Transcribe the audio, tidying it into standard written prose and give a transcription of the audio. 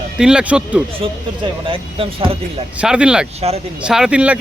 3 লাখ 70। 70 চাইবো না, একদম 3.5 লাখ। 3.5 লাখ। 3.5 লাখ। 3.5 লাখ।